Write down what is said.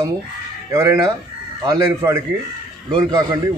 ఎవరైనా online ఫ్రాడ్కి loan కాకండి.